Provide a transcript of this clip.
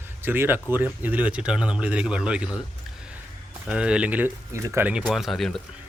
ചെറിയൊരു അക്വേറിയം ഇതിൽ വെച്ചിട്ടാണ് നമ്മൾ ഇതിലേക്ക് വെള്ളം ഒഴിക്കുന്നത്. അല്ലെങ്കിൽ ഇത് കലങ്ങി പോകാൻ സാധ്യതയുണ്ട്.